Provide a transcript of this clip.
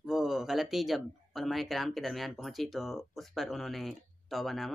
वो गलती जब उलमाए कराम के दरमियान पहुँची तो उस पर उन्होंने तौबा नामा।